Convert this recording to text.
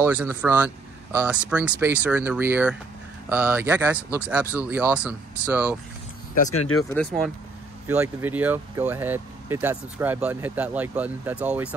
In the front, spring spacer in the rear. Yeah, guys, looks absolutely awesome. So that's gonna do it for this one. If you like the video, go ahead, hit that subscribe button, hit that like button. That's always